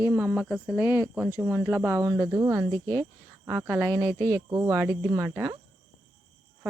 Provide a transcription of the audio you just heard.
మా అమ్మకి అసలే కొంచెం ఒంట్లో బాగుండదు, అందుకే ఆ కళాయిని అయితే ఎక్కువ వాడిద్ది మాట.